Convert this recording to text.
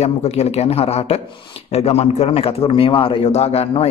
මුඛ කියලා කියන්නේ හරහට ගමන් කරන එක. එතකොට මේවා අර යොදා ගන්නවා.